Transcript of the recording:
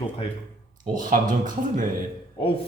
갈. 오, 함정 카드네. 어우.